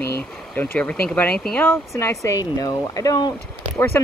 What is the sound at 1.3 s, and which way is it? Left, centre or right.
Speech, centre.